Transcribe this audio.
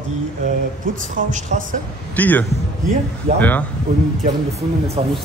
Die Putzfraustraße. Die hier? Hier, ja. Ja. Und die haben gefunden, es war nicht